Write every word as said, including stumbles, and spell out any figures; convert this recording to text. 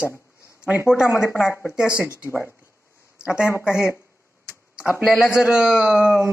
आणि पोटामध्ये पण आग पडते, ॲसिडिटी वाढते. आता हे बघा, हे आपल्याला जर.